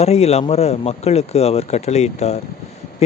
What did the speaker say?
தரையில் அமர மக்களுக்கு அவர் கட்டளையிட்டார்.